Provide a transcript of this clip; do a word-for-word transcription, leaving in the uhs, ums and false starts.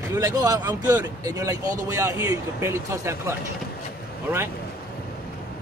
You're like, oh, I'm good. And you're like all the way out here, you can barely touch that clutch. All right?